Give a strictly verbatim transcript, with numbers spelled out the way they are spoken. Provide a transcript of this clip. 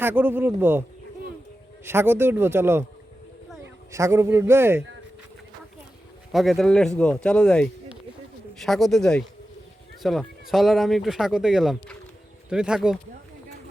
সাঁকোর উপর উঠবো, সাঁকোতে উঠবো, চলো। সাঁকোর উপর উঠবে? ওকে, তাহলে let's go, চলো যাই, সাঁকোতে যাই, চলো। চল, আর আমি একটু সাঁকোতে গেলাম, তুমি থাকো।